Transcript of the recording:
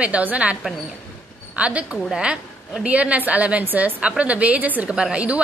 5,000 add பண்ணுவீங்க. அது கூட டியர்னஸ் அலவன்சஸ், அப்புறம் இந்த வேஜஸ் இருக்கு பாருங்க, இதுவும்.